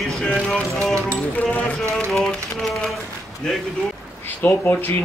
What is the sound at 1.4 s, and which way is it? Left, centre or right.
Speech, left.